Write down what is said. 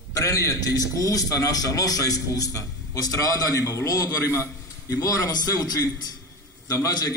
Prenijeti iskustva naša, loša iskustva o stradanjima u logorima i moramo sve učiniti da mlađe.